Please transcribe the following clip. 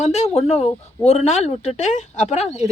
வந்து ஒரு நாள் விட்டுட்டு அப்புறம் இது.